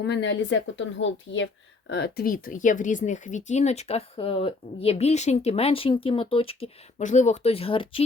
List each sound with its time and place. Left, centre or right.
0.0 s speech: left